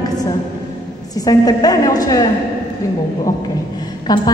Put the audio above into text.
Si sente bene o c'è rimbombo? Ok.